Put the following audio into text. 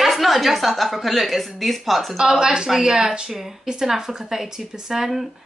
It's not just South Africa, look, it's these parts as well. Oh, actually, yeah, true. Eastern Africa, 32%.